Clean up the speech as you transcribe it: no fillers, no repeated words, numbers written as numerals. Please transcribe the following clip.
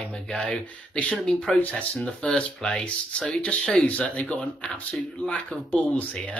Ago. They shouldn't have been protesting in the first place. So it just shows that they've got an absolute lack of balls here.